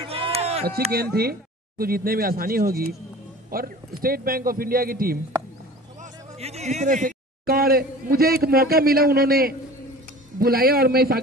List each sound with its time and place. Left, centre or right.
0.0 s a sound: right
1.1 s a man's voice: right
6.3 s a man's voice: right